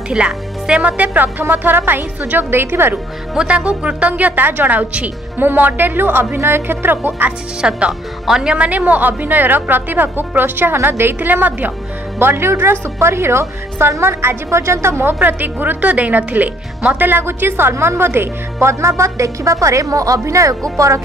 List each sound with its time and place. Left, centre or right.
0.1 s speech: centre; by 3.0 s right
3.3 s speech: centre
4.1 s speech: right
7.6 s speech: centre
8.5 s speech: right
12.2 s a woman's voice: right
15.1 s speech: right